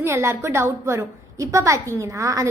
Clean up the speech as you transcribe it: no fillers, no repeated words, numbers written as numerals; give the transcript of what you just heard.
எல்லாருக்கும் டவுட் வரும். இப்போ பார்த்தீங்கன்னா அந்த